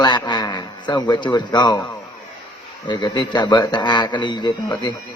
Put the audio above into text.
Lak a, song wai chu kâo. Kơ ti cha bơ ta a kơ ni dê tơ ti.